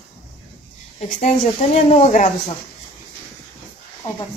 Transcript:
Екстензията ни е 0 градуса.